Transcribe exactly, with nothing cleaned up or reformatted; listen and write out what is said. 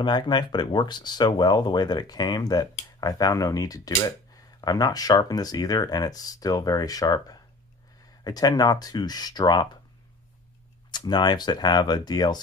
Maggnife, but it works so well the way that it came that I found no need to do it. I'm not sharpening this either, and it's still very sharp. I tend not to strop knives that have a D L C.